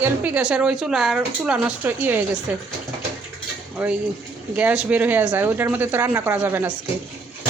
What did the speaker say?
LP গ্যাসের ওই চুলা নষ্ট হয়ে গেছে, ওই গ্যাস বের হয়ে যায়, ওইটার মধ্যে তো রান্না করা যাবে না আজকে।